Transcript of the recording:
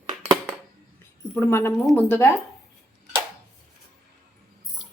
ఇప్పుడు మనము ముందుగా